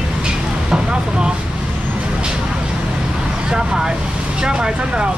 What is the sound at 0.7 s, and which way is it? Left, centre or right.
Speech, right.